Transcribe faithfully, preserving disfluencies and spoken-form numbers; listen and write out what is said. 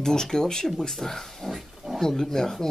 Двушкой вообще быстро. Ну, мягко.